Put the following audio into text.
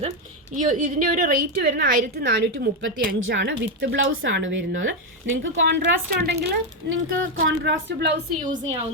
ഇതിന്റെ ഒരു റേറ്റ് വരുന്ന 1435 ആണ്. വിത്ത് ബ്ലൗസ് ആണ് വരുന്നത്. നിങ്ങൾക്ക് കോൺട്രാസ്റ്റ് ഉണ്ടെങ്കിൽ നിങ്ങൾക്ക് contrast blouse use ചെയ്യാവുന്ന.